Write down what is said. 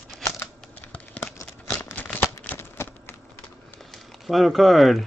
Final card.